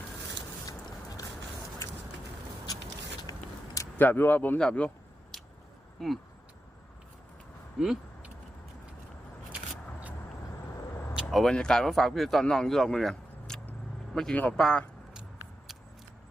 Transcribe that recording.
แซ่บอยู่ครับผมแซ่บอยู่ เอาบรรยากาศมาฝากพี่ตอนน้องอยู่ดอกมือเนี่ย มากินข้าวปลา